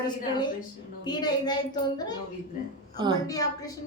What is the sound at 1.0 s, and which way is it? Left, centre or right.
Speech, centre.